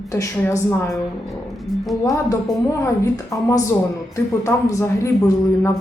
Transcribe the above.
Те, що я знаю, була допомога від Амазону. Типу, там взагалі були.